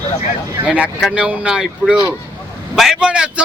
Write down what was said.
నేను అక్కడనే ఉన్నా ఇప్పుడు. భయపడేస్తా.